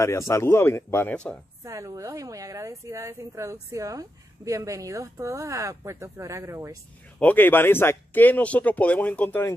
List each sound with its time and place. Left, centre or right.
0.3 s speech: left
1.0 s speech: centre
1.6 s a woman's voice: right
7.2 s speech: left